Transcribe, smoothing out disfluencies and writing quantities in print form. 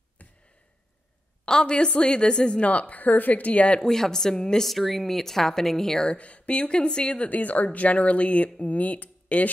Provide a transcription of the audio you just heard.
Obviously, this is not perfect yet. We have some mystery meats happening here, but you can see that these are generally meat-ish.